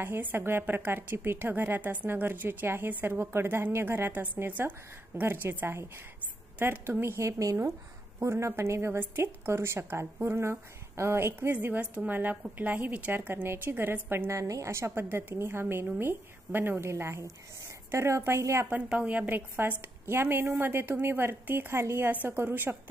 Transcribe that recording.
आहे. सगळ्या प्रकारची पीठं घरात असणं गरजेचे आहे, सर्व कडधान्य घरात असण्याचं गरजेचं आहे. तर तुम्ही हे मेनू पूर्णपणे व्यवस्थित करू शकाल. पूर्ण 21 दिवस तुम्हाला कुठलाही विचार करण्याची गरज पडणार नाही, अशा पद्धतीने हा मेनू मी बनवलेला आहे. तर पहिले आपण पाहूया ब्रेकफास्ट. या मेनूमध्ये तुम्ही वरती खाली असं करू शकता.